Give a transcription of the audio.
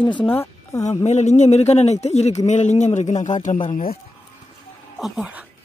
சொன்னால் மேலே லிங்கம் இருக்கான்னு நினைத்து இருக்குது. மேலே லிங்கம் இருக்குது, நான் காட்டுறேன் பாருங்கள். அப்பாடா.